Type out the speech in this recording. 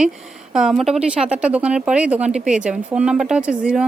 মোটামুটি 7-8টা দোকানের পরেই দোকানটি পেয়ে যাবেন। ফোন নাম্বারটা হচ্ছে 0।